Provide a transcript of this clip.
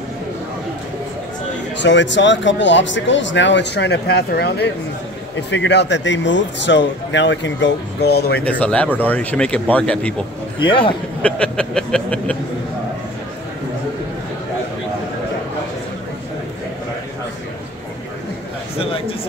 So it saw a couple obstacles. Now it's trying to path around it, and it figured out that they moved, so now it can go all the way through. It's a Labrador. You should make it bark at people. Yeah. So like just.